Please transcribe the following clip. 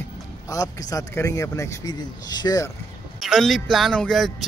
आपके साथ करेंगे अपना experience share. Suddenly plan हो गया।